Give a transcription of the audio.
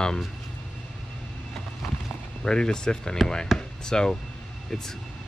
Ready to sift anyway. So it's